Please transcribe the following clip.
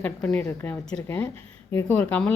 Cut பண்ணியிருக்கேன், வச்சுருக்கேன். இதுக்கு ஒரு கமலா.